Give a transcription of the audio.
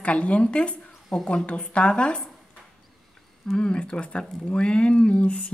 Calientes o con tostadas. Esto va a estar buenísimo.